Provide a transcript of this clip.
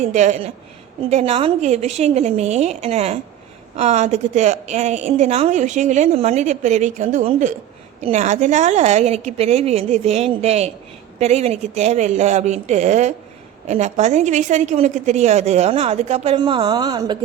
இந்த இந்த நான்கு விஷயங்களுமே என்ன அதுக்கு இந்த நான்கு விஷயங்களும் இந்த மனித பிறவிக்கு வந்து உண்டு. என்ன அதனால் எனக்கு பிறவி வந்து வேண்டேன், பிறவி எனக்கு தேவையில்லை அப்படின்ட்டு என்ன 15 வயசு வரைக்கும் உனக்கு தெரியாது. ஆனால் அதுக்கப்புறமா நமக்கு.